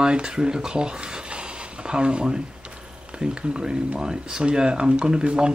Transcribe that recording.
Through the cloth, apparently. Pink and green, white. So yeah, I'm going to be one.